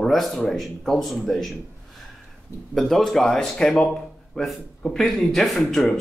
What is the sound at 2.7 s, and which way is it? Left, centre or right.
A man's voice, centre.